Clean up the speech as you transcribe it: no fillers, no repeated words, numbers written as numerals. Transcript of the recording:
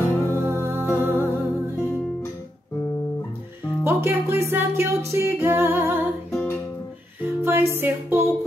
Qualquer coisa que eu diga vai ser pouco.